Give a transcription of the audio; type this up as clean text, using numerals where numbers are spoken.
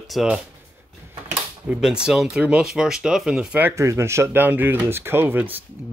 But we've been selling through most of our stuff, and the factory's been shut down due to this COVID.